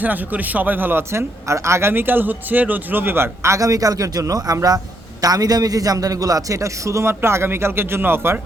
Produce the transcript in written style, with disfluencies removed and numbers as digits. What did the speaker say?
আশা করি সবাই ভালো আছেন। আর আগামীকাল হচ্ছে রোজ রবিবার। আগামীকালকের জন্য আমরা দামি দামি যে জামদানিগুলো আছে, এটা শুধুমাত্র আগামীকালকের জন্য অফার।